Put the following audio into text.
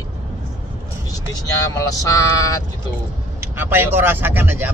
Bisnisnya melesat gitu. Apa yang kau rasakan aja?